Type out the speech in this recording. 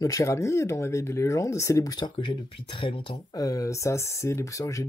Notre cher ami dans Éveil des légendes, c'est les boosters que j'ai depuis très longtemps. Ça, c'est les boosters que j'ai.